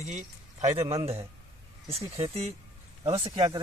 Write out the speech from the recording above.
ही फायदेमंद है। इसकी खेती अवश्य किया करें।